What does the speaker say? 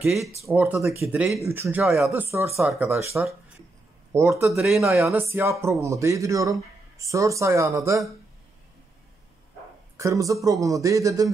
Gate, ortadaki drain, üçüncü ayağı da source arkadaşlar. Orta drain ayağına siyah probumu değdiriyorum. Source ayağına da kırmızı probumu değdirdim.